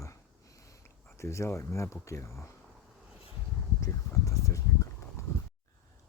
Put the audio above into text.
А ти взяла і мене покинула. В тих фантастичних Карпатах.